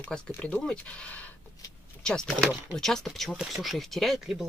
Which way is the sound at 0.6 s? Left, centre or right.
Centre.